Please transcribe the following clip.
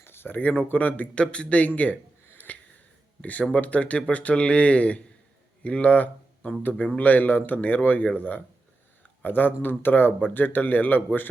ಸಾರಿಗೆ ನೌಕರನ ದಿಕ್ತಪ್ಪಿಸಿದ್ದೆ ಹಿಂಗೆ. ಡಿಸೆಂಬರ್ 31ರಲ್ಲಿ ಇಲ್ಲ, ನಮ್ಮದು ಬೆಂಬಲ ಇಲ್ಲ ಅಂತ ನೇರವಾಗಿ ಹೇಳ್ದ. ಅದಾದ ನಂತರ ಬಡ್ಜೆಟಲ್ಲಿ ಎಲ್ಲ ಘೋಷಣೆ.